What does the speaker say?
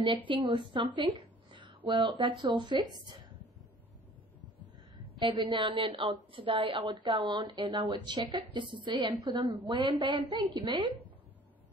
Connecting with something. Well, that's all fixed. Every now and then, today I would go on and I would check it just to see and put on wham bam, thank you, ma'am.